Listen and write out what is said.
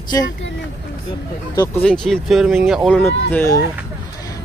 9-yil 4000 ga olinibdi.